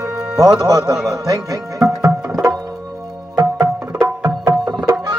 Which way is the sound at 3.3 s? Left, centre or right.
Right.